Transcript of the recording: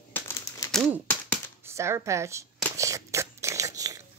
Ooh, Sour Patch.